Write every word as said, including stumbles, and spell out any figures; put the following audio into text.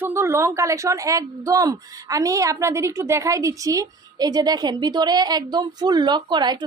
সুন্দর long collection একদম। আমি আপনাদের একটু দেখাই দিচ্ছি। এই যে দেখেন, ভিতরে একদম ফুল লক করা, একটু।